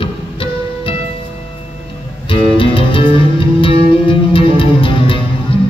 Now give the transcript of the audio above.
(no speech)